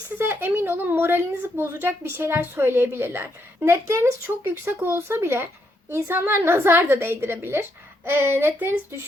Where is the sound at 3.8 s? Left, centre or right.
Right.